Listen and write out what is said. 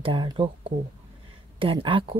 rohku, dan aku